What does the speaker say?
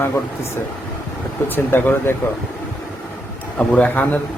করতেছে। একটু চিন্তা করে দেখো, আবু রায়হানের।